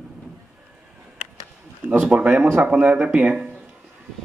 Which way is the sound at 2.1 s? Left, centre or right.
Centre.